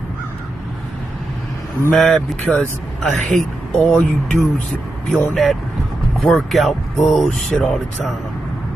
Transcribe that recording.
I'm mad because I hate all you dudes that be on that workout bullshit all the time.